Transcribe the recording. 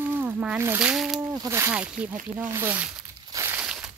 หมานแหน่เด้อ พอได้ถ่ายคลิปให้พี่น้องเบิ่ง